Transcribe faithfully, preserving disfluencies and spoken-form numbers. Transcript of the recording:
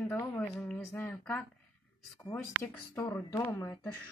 Образом, не знаю как, сквозь текстуру дома. Это.